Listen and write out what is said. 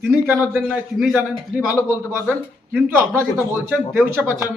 তিনি কেন দেন নাই তিনি জানেন, তিনি ভালো বলতে পারবেন। কিন্তু আপনারা যেটা বলছেন দেউচা পাচামি।